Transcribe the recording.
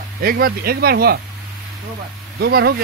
एक बार हुआ, दो बार हो गया।